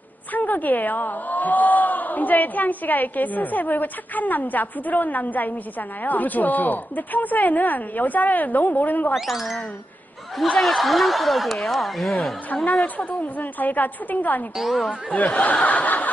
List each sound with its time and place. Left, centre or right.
0.3 s a woman's voice: left
9.1 s speech: centre
10.6 s speech: centre
12.8 s a woman's voice: left
14.6 s speech: centre
14.9 s a woman's voice: left